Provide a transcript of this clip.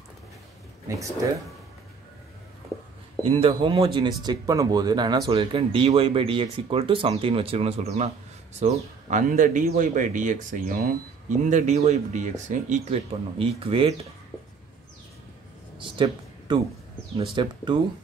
Next இந்த homogeneous check பண்ணும்போது நான் என்ன சொல்லியிருக்கேன்? Dy by dx equal to something வச்சுருக்கணும்னு சொல்கிறேன்னா, ஸோ அந்த டிஒய் பை டிஎக்ஸையும் இந்த டிஒய் பை டிஎக்ஸையும் ஈக்குவேட் பண்ணும். Equate step 2, இந்த ஸ்டெப் 2.